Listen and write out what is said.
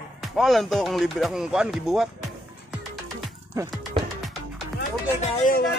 Mao lang to akong libre akong kuan gibuhat. Okay kayo.